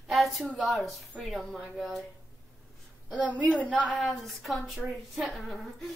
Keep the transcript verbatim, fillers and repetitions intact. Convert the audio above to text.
That's who got us freedom, my guy. And then we would not have this country.